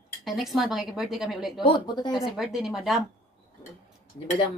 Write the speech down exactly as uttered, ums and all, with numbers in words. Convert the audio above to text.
And next month, makiki-birthday kami ulit doon. Oh, punta tayo. Kasi birthday ni Madam. Di ba?